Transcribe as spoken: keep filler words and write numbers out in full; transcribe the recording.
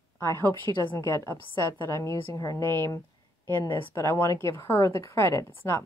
I hope she doesn't get upset that I'm using her name in this, but I want to give her the credit. It's not